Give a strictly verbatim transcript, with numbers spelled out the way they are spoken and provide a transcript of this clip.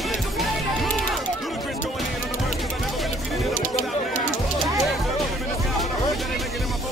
Ludacris going in on the verse 'cause I never been defeated and I won't stop now. Keep your hands up, get 'em in the sky for the homies that ain't making it my.